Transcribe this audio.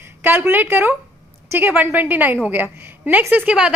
Calculate करो, ठीक है, 129 हो गया। नेक्स्ट इसके बाद।